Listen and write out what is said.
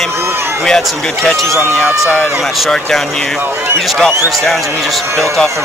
We had some good catches on the outside on that shark down here. We just got first downs and we just built off our